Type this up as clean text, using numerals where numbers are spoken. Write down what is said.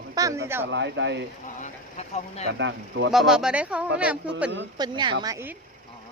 ปั๊มนี่เจ้า อันตรายใด อ๋อ ถ้าเข้าห้องน้ำ ก็นั่งตั๋วตรง บ่ได้เข้าห้องน้ำ คือเปิ้นย่างมาอีก อ๋อ